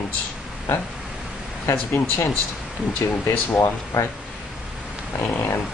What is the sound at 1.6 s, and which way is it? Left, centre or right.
Speech, left.